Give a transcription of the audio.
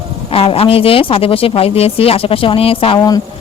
আর আমি এই যে ছাদে বসে ভয়েস দিয়েছি, আশেপাশে অনেক সাউন্ড।